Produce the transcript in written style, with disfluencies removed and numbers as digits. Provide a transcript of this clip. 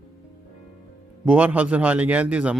Buhar hazır hale geldiği zaman